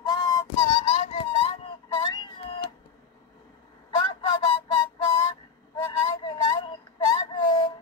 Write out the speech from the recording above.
493. 497.